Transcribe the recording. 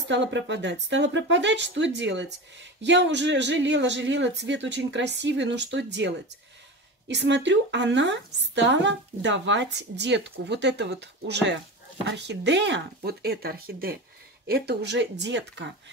Стала пропадать. Стала пропадать, что делать? Я уже жалела, жалела, цвет очень красивый, но что делать? И смотрю, она стала давать детку. Вот это вот уже орхидея, вот эта орхидея, это уже детка.